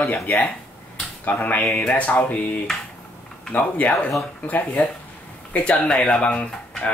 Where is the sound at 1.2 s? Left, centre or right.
Left.